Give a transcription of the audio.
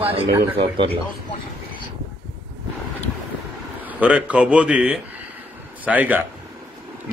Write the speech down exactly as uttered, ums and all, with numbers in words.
వాళ్ళు కూడా చూస్తారులే. ఒరే కబోది సాయిగా.